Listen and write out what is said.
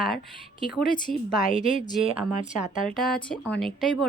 আর কি করেছি, বাইরে যে আমার চাতালটা আছে অনেকটাই বড়।